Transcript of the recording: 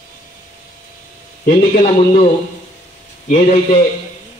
ఎన్నికల ముందు ఏదైతే